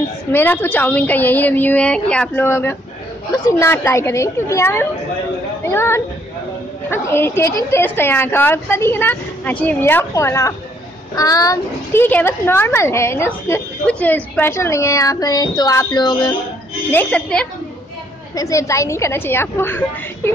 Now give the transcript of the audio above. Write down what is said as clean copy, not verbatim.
मेरा तो चाउमीन का यही रिव्यू है कि आप लोग बस ना ट्राई करें, क्योंकि यहाँ इरिटेटिंग टेस्ट है यहाँ का और पता नहीं ना अजीब या वाला। ठीक है, बस नॉर्मल है, कुछ स्पेशल नहीं है यहाँ पर, तो आप लोग देख सकते हैं। वैसे ट्राई नहीं करना चाहिए आपको।